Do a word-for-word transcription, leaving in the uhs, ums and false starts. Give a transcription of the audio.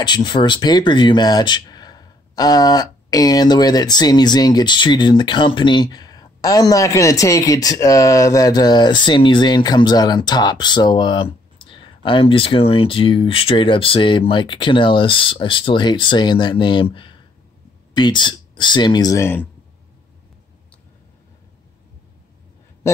And first pay-per-view match, uh, and the way that Sami Zayn gets treated in the company, I'm not gonna take it uh, that uh, Sami Zayn comes out on top. So uh, I'm just going to straight up say Mike Kanellis, I still hate saying that name, beats Sami Zayn.